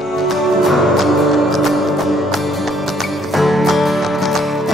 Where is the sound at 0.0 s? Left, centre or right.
Centre.